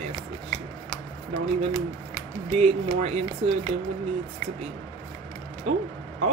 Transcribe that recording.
Message. Don't even dig more into it than what needs to be. Oh.